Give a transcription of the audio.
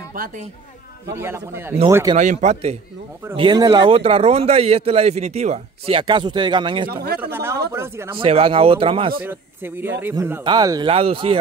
Empate. Iría la moneda. No, es que no hay empate. No, viene la otra ronda y esta es la definitiva. Si acaso ustedes ganan esta, se van a otra más. Pero se iría arriba al lado. Al lado sí.